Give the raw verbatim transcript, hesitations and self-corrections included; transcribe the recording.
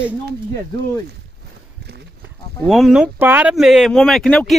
Em nome de Jesus. O homem não para mesmo. O homem é que nem o que.